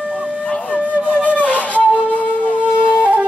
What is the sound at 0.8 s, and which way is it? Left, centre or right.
Flute, right.